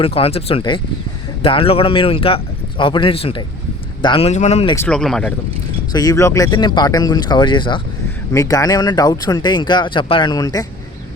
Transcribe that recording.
కొన్ని కాన్సెప్ట్స్ ఉంటాయి, దాంట్లో కూడా మీరు ఇంకా ఆపర్చునిటీస్ ఉంటాయి. దాని గురించి మనం నెక్స్ట్ వ్లాగ్లో మాట్లాడదాం. సో ఈ వ్లాగ్లో అయితే నేను పార్ట్ టైం గురించి కవర్ చేసా. మీకు కానీ ఏమైనా డౌట్స్ ఉంటే ఇంకా చెప్పాలనుకుంటే.